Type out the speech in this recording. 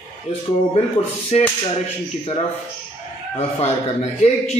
इसको बिल्कुल safe direction की तरफ फायर करना है। एक चीज।